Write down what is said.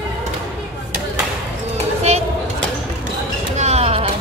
둘, 셋. 하나.